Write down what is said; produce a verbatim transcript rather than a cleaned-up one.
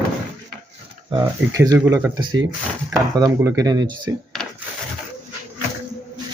এই খেজুরগুলো কাটতেছি, কাঠবাদামগুলো কেটে নিচ্ছি।